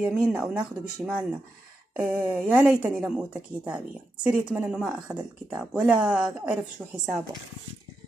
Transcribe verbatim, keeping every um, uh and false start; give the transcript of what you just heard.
بيميننا أو ناخده بشمالنا. آه، يا ليتني لم أوت كتابية، يصير يتمنى إنه ما أخذ الكتاب ولا عرف شو حسابه.